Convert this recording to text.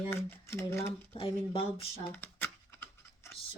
Ayan, may lamp, I mean bulb siya. So,